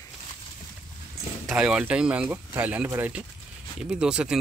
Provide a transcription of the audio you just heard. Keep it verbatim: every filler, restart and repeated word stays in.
Thai all time mango, Thailand variety, ये भी दो से तीन।